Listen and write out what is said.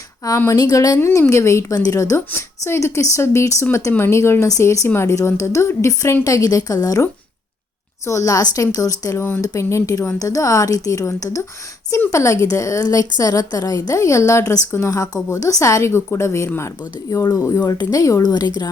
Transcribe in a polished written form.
ಆ ಮಣಿಗಳನ್ನು ನಿಮಗೆ ವೆಯ್ಟ್ ಬಂದಿರೋದು. ಸೊ ಇದು ಕ್ರಿಸ್ಟಲ್ ಬೀಡ್ಸು ಮತ್ತು ಮಣಿಗಳನ್ನ ಸೇರಿಸಿ ಮಾಡಿರುವಂಥದ್ದು. ಡಿಫ್ರೆಂಟಾಗಿದೆ colour. So last time ತೋರಿಸ್ದೆ ಅಲ್ವಾ ಒಂದು ಪೆಂಡೆಂಟ್ ಇರುವಂಥದ್ದು, ಆ ರೀತಿ ಇರುವಂಥದ್ದು. ಸಿಂಪಲ್ ಆಗಿದೆ, ಲೈಕ್ ಸರ ಥರ ಇದೆ. ಎಲ್ಲ ಡ್ರೆಸ್ಗೂ ಹಾಕೋಬೋದು, ಸ್ಯಾರಿಗೂ ಕೂಡ ವೇರ್ ಮಾಡ್ಬೋದು. 7ರಿಂದ 7.5 ಗ್ರಾಮ್.